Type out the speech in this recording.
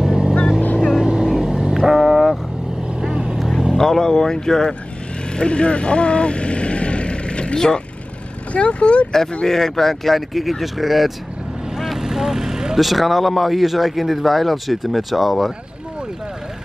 Dag. Hallo hondje. Hondje, hallo. Zo. Zo goed. Even weer een paar kleine kikkertjes gered. Dus ze gaan allemaal hier zo in dit weiland zitten met z'n allen. Dat is mooi.